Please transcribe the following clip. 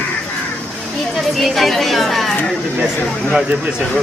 ఇంకా చెప్పేశారు.